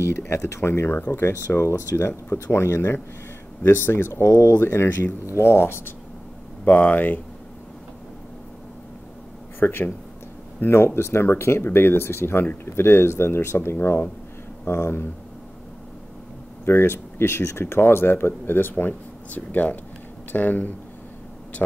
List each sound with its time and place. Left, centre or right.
0.3 s speech: left
1.5 s speech: left
6.6 s speech: left
9.6 s speech: left
11.0 s speech: left
16.6 s speech: left
19.3 s speech: left